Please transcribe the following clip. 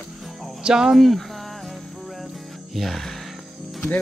짠! 이야.